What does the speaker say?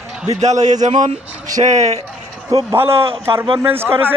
বিদ্যালয়ে যেমন সে খুব ভালো পারফরমেন্স করেছে।